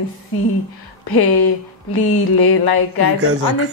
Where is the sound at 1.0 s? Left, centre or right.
Left.